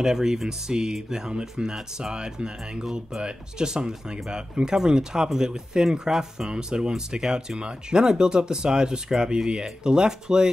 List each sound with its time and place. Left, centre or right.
0.0 s speech: centre